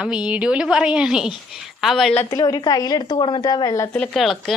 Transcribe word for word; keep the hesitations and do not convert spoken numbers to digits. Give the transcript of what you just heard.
വീഡിയോയിൽ പറയുകയാണേ, ആ വെള്ളത്തിൽ ഒരു കയ്യിലെടുത്ത് കൊടുത്തിട്ട് ആ വെള്ളത്തിലൊക്കെ ഇളക്കുക.